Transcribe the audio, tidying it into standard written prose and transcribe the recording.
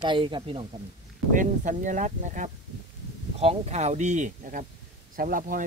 ไก่ครับพี่น้องครับ เป็นสัญลักษณ์นะครับ ของข่าวดีนะครับสำหรับพ่อแม่